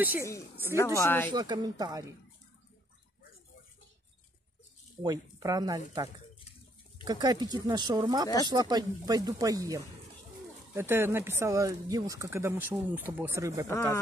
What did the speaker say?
Следующий нашла комментарий. Ой, про анализ так. Какая аппетитная шаурма, пошла, пойду поем. Это написала девушка, когда мы шаурму с тобой с рыбой показывали.